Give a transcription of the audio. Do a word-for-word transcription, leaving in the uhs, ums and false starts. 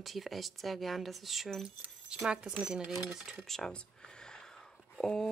Motiv echt sehr gern. Das ist schön. Ich mag das mit den Rehen, das sieht hübsch aus.